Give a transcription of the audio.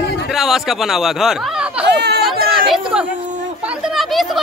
इंदिरा आवास का बना हुआ घर। 15-20 गो।